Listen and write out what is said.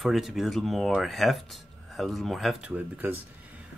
It to be a little more heft, have a little more heft to it, because